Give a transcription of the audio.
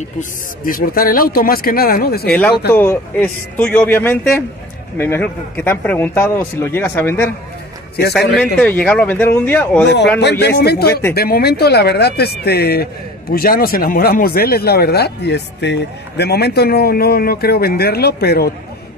Pues disfrutar el auto más que nada, ¿no? De eso El auto es tuyo, obviamente. Me imagino que te han preguntado si lo llegas a vender. Sí, ¿Está en mente llegarlo a vender algún día o de plano ya es tu juguete? De momento, la verdad, pues ya nos enamoramos de él, es la verdad. Y de momento no creo venderlo, pero